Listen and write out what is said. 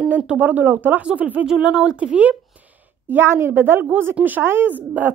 انتوا برضو لو تلاحظوا في الفيديو اللي أنا قلت فيه، يعني بدل جوزك مش عايز.